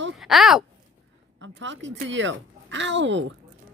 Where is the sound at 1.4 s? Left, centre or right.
Right.